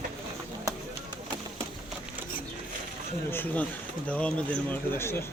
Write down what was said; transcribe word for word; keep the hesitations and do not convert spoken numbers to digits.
Şöyle şuradan devam edelim arkadaşlar.